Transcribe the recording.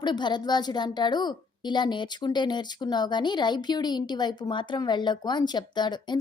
అప్పుడు భరద్వాజుడు అంటాడు, ఇలా నేర్చుకుంటే నేర్చుకున్నావు కానీ రైభ్యుడి ఇంటి వైపు మాత్రం వెళ్ళకు అని చెప్తాడు.